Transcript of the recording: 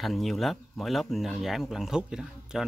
Thành nhiều lớp, mỗi lớp mình giải một lần thuốc vậy đó cho.